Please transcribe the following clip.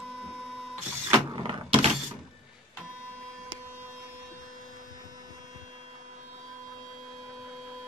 (no speech)